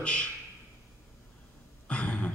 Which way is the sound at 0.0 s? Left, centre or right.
Centre.